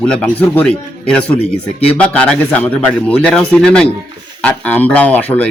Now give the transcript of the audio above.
গুলা ভাঙচুর করে এরা চলে গেছে। কে বা কারা গেছে আমাদের বাড়ির মহিলারাও চিনে নাই, আর আমরাও আসলে।